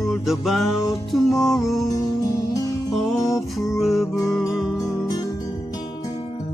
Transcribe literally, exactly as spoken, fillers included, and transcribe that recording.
About tomorrow or forever.